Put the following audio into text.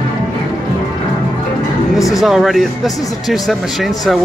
And this is already, this is a 2-cent machine, so